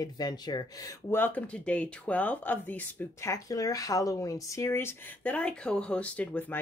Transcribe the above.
Adventure. Welcome to day 12 of the Spooktacular Halloween series that I co-hosted with my